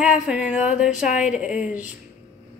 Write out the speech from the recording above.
Half, and then the other side is.